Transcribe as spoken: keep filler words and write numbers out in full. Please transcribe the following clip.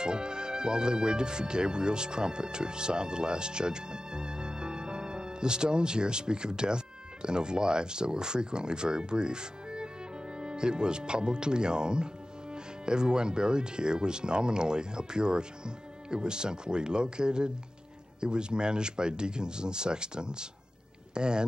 While they waited for Gabriel's trumpet to sound the last judgment. The stones here speak of death and of lives that were frequently very brief. It was publicly owned. Everyone buried here was nominally a Puritan. It was centrally located. It was managed by deacons and sextons. And